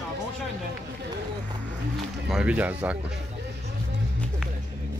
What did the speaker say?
Majd vigyázz, Ákos.